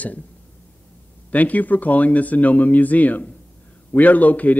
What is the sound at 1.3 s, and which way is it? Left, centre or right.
A man's voice, left.